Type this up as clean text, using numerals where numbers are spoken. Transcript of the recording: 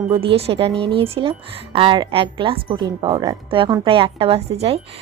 দিয়ে সেটা নিয়ে নিয়েছিলাম, আর এক glass protein powder. তো এখন প্রায় 8টা বাজতে যায়।